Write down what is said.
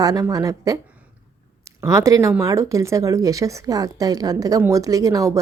ಸ್ಥಾನಮಾನವಿದೆ. ಆದರೆ ನಾವು ಮಾಡೋ ಕೆಲಸಗಳು ಯಶಸ್ವಿ ಆಗ್ತಾ ಇಲ್ಲ ಅಂದಾಗ ಮೊದಲಿಗೆ ನಾವು.